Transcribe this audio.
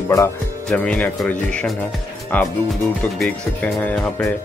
बड़ा ज़मीन एक्विजिशन है। आप दूर दूर तक देख सकते हैं। यहाँ पे।